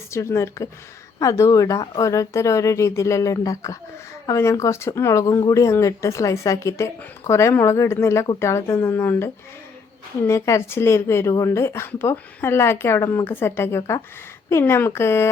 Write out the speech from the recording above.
ഇടുന്നവർക്ക് അതും ഇടാം. ഓരോരുത്തർ ഓരോ രീതിയിലല്ലേ ഉണ്ടാക്കുക. അപ്പോൾ ഞാൻ കുറച്ച് മുളകും കൂടി അങ്ങിട്ട് സ്ലൈസാക്കിയിട്ട്, കുറേ മുളക് ഇടുന്നില്ല കുട്ടികളെ തിന്നുന്നതുകൊണ്ട്, പിന്നെ കരച്ചിലായിരിക്കും എരിവുകൊണ്ട്. അപ്പോൾ എല്ലാം ആക്കി അവിടെ നമുക്ക് സെറ്റാക്കി വെക്കാം. പിന്നെ നമുക്ക്